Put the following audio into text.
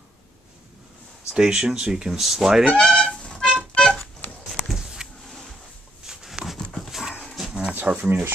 station so you can slide it. It's hard for me to